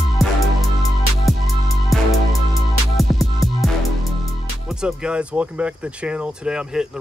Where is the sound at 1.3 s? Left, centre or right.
Centre.